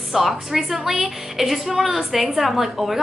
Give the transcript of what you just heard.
Socks recently. It's just been one of those things that I'm like, oh my